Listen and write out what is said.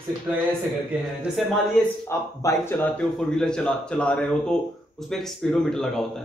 ऐसे करके हैं। जैसे मान लीजिए आप बाइक चलाते हो, फोर व्हीलर चला रहे हो, तो उसमें एक स्पीडोमीटर लगा होता है।